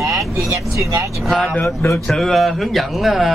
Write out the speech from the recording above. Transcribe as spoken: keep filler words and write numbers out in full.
Chi nhánh Xuyên Á Vĩnh Long. À, được, được sự hướng dẫn.